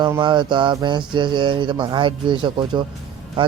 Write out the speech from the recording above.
આવે તો આ ભેંસ જે છે એની તમે હાઇટ જોઈ શકો છો. આ.